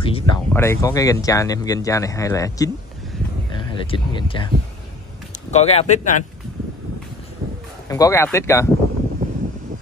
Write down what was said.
Khi nhức đầu. Ở đây có cái Gencha anh em, Gencha này 209. 209 Gencha. Coi cái Altis anh. Em có cái Altis kìa.